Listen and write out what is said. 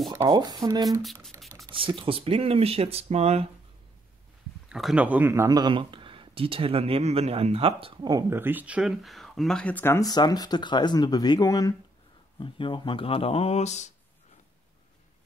Auf von dem Citrus Bling nehme ich jetzt mal. Ihr könnt auch irgendeinen anderen Detailer nehmen, wenn ihr einen habt. Oh, der riecht schön. Und mache jetzt ganz sanfte, kreisende Bewegungen. Hier auch mal geradeaus.